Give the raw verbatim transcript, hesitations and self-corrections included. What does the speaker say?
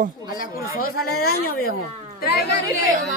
A la Cruzosa le daño, viejo. Tráigale.